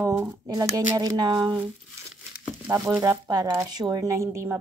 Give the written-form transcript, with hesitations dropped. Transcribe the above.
Nilagyan niya rin ng bubble wrap para sure na hindi.